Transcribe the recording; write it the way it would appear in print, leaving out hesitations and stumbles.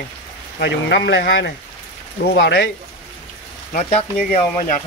Là dùng 502 này đu vào đấy, nó chắc như kiểu mà nhà.